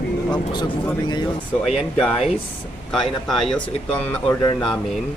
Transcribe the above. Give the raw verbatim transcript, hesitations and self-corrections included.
Mabusog mo kami ngayon. So ayan guys, kain na tayo. So ito ang na-order namin.